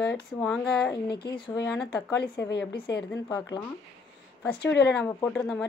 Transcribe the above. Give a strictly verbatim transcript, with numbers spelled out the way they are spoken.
வாங்க இன்றைக்கி சுவையான தக்காளி சேவை எப்படி செய்கிறதுன்னு பார்க்கலாம். ஃபஸ்ட்டு வீடியோவில் நம்ம போட்டிருந்த மாதிரி.